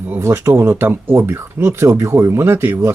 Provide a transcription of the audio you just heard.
Влаштовано там обіг. Ну, це обігові монети, і, власне,